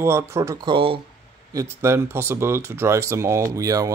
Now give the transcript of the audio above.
UART protocol, it's then possible to drive them all via